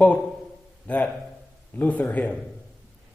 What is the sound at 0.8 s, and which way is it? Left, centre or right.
Speech, centre.